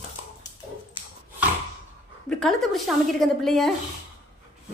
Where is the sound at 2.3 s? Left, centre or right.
Centre.